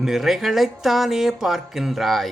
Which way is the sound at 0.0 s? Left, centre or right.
Centre.